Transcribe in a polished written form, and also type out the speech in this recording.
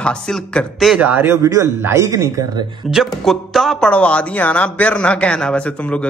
हासिल करते जा रहे हो, वीडियो लाइक नहीं कर रहे। जब कुत्ता पड़वा दिया ना फिर ना कहना। वैसे तुम लोग।